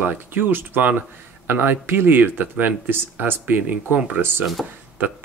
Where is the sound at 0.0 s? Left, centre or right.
Right.